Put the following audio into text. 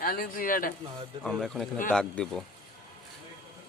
আমরা এখন এখানে দাগ দেব।